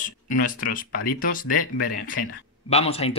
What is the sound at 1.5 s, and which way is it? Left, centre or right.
Speech, left.